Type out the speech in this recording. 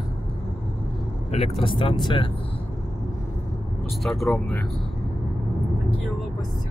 Электростанция. Просто огромная. Такие лопасти.